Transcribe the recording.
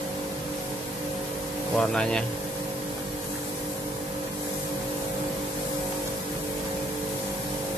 Warnanya.